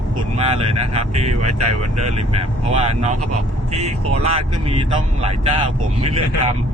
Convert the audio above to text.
คุณมากเลยนะครับ ที่ไว้ใจ Wonder Remap เพราะว่าน้องเขาบอกที่โคราชก็มีต้องหลายเจ้าผมไม่เลือกทำ